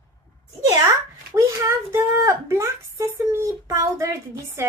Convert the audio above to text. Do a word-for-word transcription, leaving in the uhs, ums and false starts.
Yeah, we have the black sesame powdered dessert.